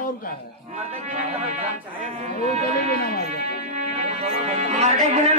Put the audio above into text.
और का है? वो चले बिना मर्दे। मर्दे बिना।